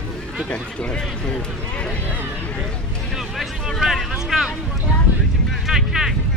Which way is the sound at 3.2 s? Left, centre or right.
Centre.